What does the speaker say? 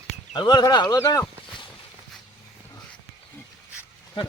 હળવો થોડા, હળવો તણો.